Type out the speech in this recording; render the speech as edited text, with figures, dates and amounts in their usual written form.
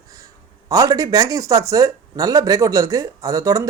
Already banking stocks நல்ல break அவுட்டில் இருக்குது. அதை தொடர்ந்து.